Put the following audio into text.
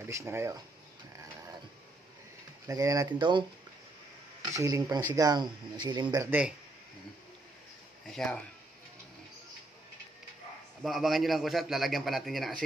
Abis na kayo. Ayan. Lagay na natin tong siling pangsigang, siling berde. Ayan siya. Abang-abangan nyo lang ko sa lalagyan pa natin yan ng asin.